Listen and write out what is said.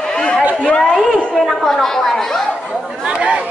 Dihadiahi kowe nang kono kowe.